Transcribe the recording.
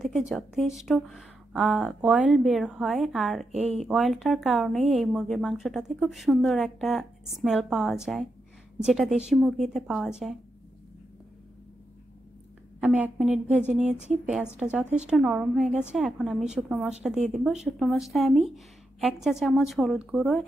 থেকে যথেষ্ট অয়েল বের হয়, আর এই অয়েলটার কারণেই এই মুরগির মাংসটাতে খুব সুন্দর একটা স্মেল পাওয়া যায়, যেটা দেশি মুরগিতে পাওয়া যায়। আমি 1 মিনিট ভেজে নিয়েছি, পেঁয়াজটা যথেষ্ট নরম হয়ে গেছে। এখন আমি শুকনো মশলা দিয়ে দিব। শুকনো মশলায় আমি 1 চা চামচ হলুদ গুঁড়ো,